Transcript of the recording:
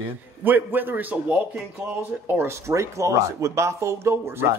Whether it's a walk-in closet or a straight closet with bifold doors. Right.